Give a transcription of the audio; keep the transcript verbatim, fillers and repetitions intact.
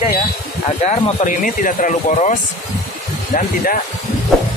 Ya, agar motor ini tidak terlalu boros dan tidak.